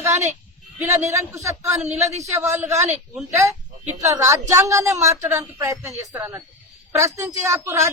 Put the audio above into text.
కానీ వీళ్ళ నిరంకుశత్వాన్ని నిలదీసే వాళ్ళు గాని ఉంటే ఇట్లా రాజ్యాంగాన్నే మార్చడానికి ప్రయత్నం చేస్తారు అన్నట్టు. ప్రశ్నించే హక్కు.